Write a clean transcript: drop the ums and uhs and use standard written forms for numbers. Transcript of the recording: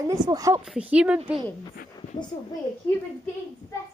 And this will help for human beings. This will be a human being's best.